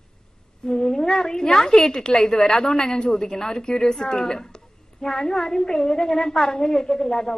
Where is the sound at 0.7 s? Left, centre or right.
Left.